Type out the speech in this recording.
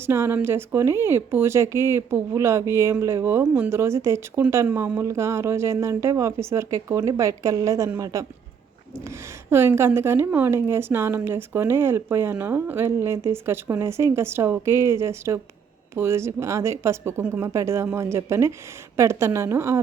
స్నానం చేసుకొని పూజకి పువ్వులు అవి ఏం లేవో ముందు రోజు తెచ్చుకుంటాను మామూలుగా. ఆ రోజు ఏంటంటే ఆఫీస్ వర్క్ ఎక్కువ ఉండి బయటకు వెళ్ళలేదన్నమాట. సో ఇంకా అందుకని మార్నింగే స్నానం చేసుకొని వెళ్ళిపోయాను. వెళ్ళి తీసుకొచ్చుకునేసి ఇంకా స్టవ్కి జస్ట్ పూజ అదే పసుపు కుంకుమ పెడదాము అని చెప్పని పెడుతున్నాను. ఆ.